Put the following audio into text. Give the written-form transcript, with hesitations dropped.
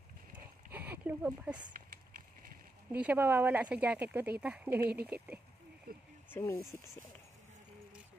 Lumabas. Hindi siya mawawala sa jacket ko, tita. Dumidikit eh. Sumisiksik.